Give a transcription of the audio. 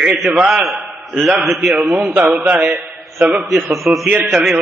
एतबार लफ्ज़ के उमूम का होता है, सबब की खुसूसियत तभी।